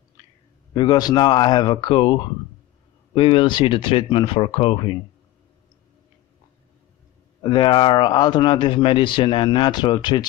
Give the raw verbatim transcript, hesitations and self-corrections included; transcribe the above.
Because now I have a cough, we will see the treatment for coughing. There are alternative medicine and natural treatments.